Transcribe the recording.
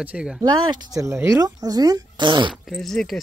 बचेगा। लास्ट चल रहा है हीरो अश्विन कैसे कैसे।